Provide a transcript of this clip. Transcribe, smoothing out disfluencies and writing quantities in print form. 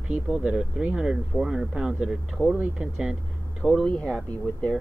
People that are 300 and 400 pounds that are totally content, totally happy with their